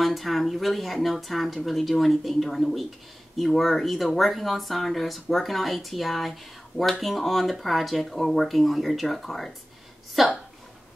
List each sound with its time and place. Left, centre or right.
0.0 s speech: centre